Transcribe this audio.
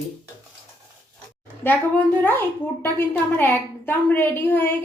দেখো বন্ধুরা, এই পুরটা কিন্তু আমার একদম রেডি হয়ে।